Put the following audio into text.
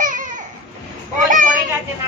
ওই পড়ে গেছে।